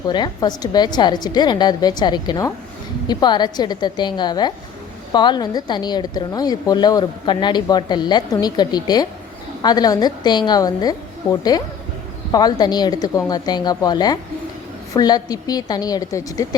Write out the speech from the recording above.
போகிறேன். First batch அரைச்சிட்டு ரெண்டாவது பேட்ச் அரைக்கணும். இப்போ அரைச்சி எடுத்த தேங்காவை பால் வந்து தனியாக எடுத்துடணும். இது போல் ஒரு கண்ணாடி பாட்டிலில் துணி கட்டிட்டு அதில் வந்து தேங்காய் வந்து போட்டு பால் தனியாக எடுத்துக்கோங்க. தேங்காய் பாலை ஃபுல்லாக திப்பி தனியாக எடுத்து வச்சுட்டு.